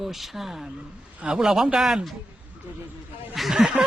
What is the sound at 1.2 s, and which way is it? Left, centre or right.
Speech, centre.